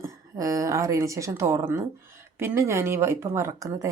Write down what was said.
ആറിയതിന് ശേഷം തുറന്ന് പിന്നെ ഞാൻ ഈ ഇപ്പം വറക്കുന്ന.